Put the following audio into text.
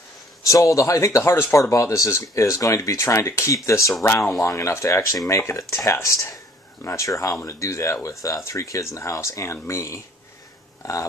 So I think the hardest part about this is going to be trying to keep this around long enough to actually make it a test. I'm not sure how I'm going to do that with three kids in the house and me.